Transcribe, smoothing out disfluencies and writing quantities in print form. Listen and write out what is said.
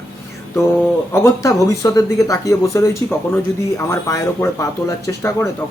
তো অগত্যা ভবিষ্যতের দিকে তাকিয়ে বসে রয়েছি, কখনো যদি আমার পায়ের ওপরে পা তোলার চেষ্টা করে তখন।